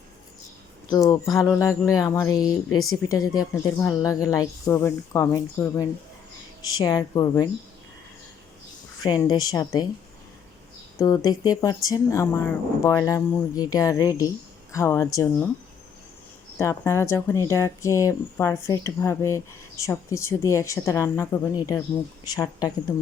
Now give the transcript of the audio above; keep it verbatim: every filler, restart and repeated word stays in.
তো ভালো লাগলে আমার এই রেসিপিটা যদি আপনাদের ভালো লাগে লাইক করবেন, কমেন্ট করবেন, শেয়ার করবেন ফ্রেন্ডদের সাথে। তো দেখতে পাচ্ছেন আমার ব্রয়লার মুরগিটা রেডি খাওয়ার জন্য। তো আপনারা যখন এটাকে পারফেক্টভাবে সব কিছু দিয়ে একসাথে রান্না করবেন, এটার মুখ স্বাদটা কিন্তু।